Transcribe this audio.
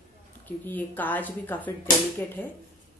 क्योंकि ये कांच भी काफी डेलिकेट है।